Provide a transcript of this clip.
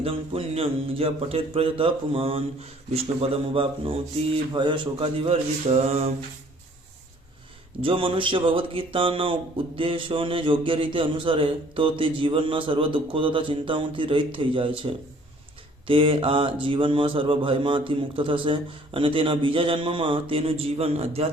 ઇદં પુણ્યં ય પઠેત પ્રયતઃ પુમાન વિષ્ણુપદમવાપ્નોતિ ભય શોકાદિવર્જિત. જો મનુષ્ય ભગવદ્ ગીતાના ઉદ્દેશોને યોગ્ય રીતે અનુસરે તો તે જીવનના સર્વ દુઃખો તથા ચિંતાઓથી રહિત થઈ જાય છે. તે આ જીવનમાં સર્વ ભયમાંથી મુક્ત થશે અને તેના બીજા જન્મમાં તેનું જીવન અધ્યાત્મિક.